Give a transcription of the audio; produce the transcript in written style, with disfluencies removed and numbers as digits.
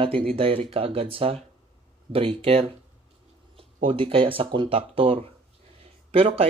Natin i-direct kaagad sa breaker o di kaya sa contactor. Pero